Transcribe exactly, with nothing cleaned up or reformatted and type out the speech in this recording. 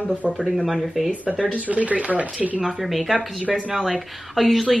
Before putting them on your face, but they're just really great for like taking off your makeup, because you guys know like I'll usually